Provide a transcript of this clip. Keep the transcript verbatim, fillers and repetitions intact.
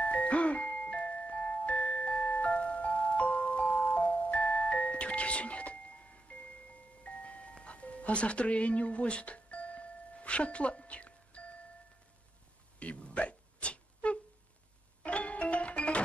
Тетки все нет. А завтра ее не увозят в Шотландию. И Бетти.